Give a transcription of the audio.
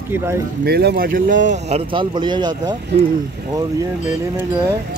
की राय। मेला माशाल्लाह हर साल बढ़िया जाता है और ये मेले में जो है।